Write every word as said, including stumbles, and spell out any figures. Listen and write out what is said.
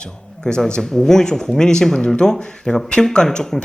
그래서 이제 모공이 좀 고민이신 분들도 내가 피부과는 조금.